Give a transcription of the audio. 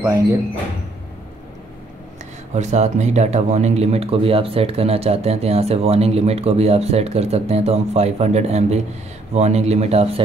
पाएंगे। और साथ में ही data warning limit को भी आप सेट करना चाहते हैं तो यहाँ से वार्निंग लिमिट को भी आप सेट कर सकते हैं। तो हम 500 MB warning limit आप सेट।